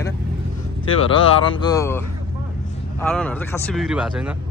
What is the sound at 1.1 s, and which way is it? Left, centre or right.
Speech, centre.